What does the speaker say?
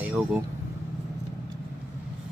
ಹೋಗು.